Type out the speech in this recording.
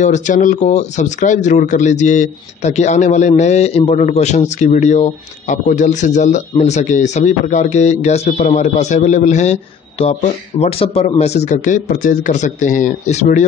और इस चैनल को सब्सक्राइब जरूर कर लीजिए ताकि आने वाले नए इंपॉर्टेंट क्वेश्चंस की वीडियो आपको जल्द से जल्द मिल सके। सभी प्रकार के गैस पेपर हमारे पास अवेलेबल हैं, तो आप व्हाट्सएप पर मैसेज करके परचेज कर सकते हैं। इस वीडियो।